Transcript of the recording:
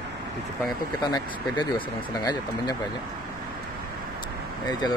Di Jepang itu kita naik sepeda juga senang-senang aja, temennya banyak. Ini jalur.